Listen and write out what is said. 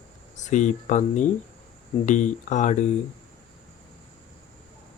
C പന്നി, D ആട്.